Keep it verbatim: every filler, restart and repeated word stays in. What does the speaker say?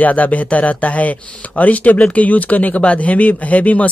ज़्यादा बेहतर रहता है। और इस टेबलेट के यूज करने के बाद हेवी हेवी।